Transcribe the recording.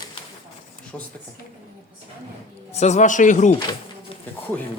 Що це таке? Це з вашої групи. Якої?